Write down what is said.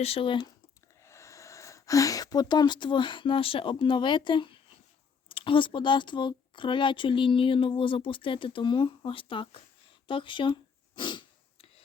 Вирішили потомство наше обновити, господарство, кролячу лінію нову запустити, тому ось так. Так що.